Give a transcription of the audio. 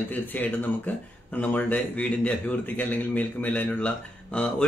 തീർച്ചയായിട്ടും നമുക്ക് നമ്മളുടെ വീടിന്റെ അഭിവൃദ്ധിക്ക് അല്ലെങ്കിൽ മേൽക്കുമേലാനുള്ള ഒരു